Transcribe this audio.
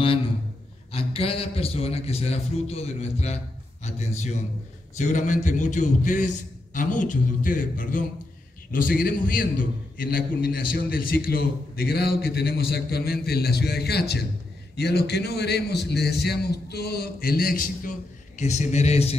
Humano a cada persona que será fruto de nuestra atención. Seguramente muchos de ustedes, a muchos de ustedes, perdón, lo seguiremos viendo en la culminación del ciclo de grado que tenemos actualmente en la ciudad de Jáchal. Y a los que no veremos les deseamos todo el éxito que se merecen.